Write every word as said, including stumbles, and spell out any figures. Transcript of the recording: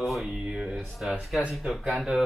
Y estás casi tocando.